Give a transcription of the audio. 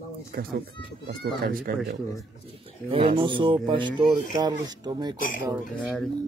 Pastor Carlos Cordel. É o nosso pastor Carlos Tomé Cordal.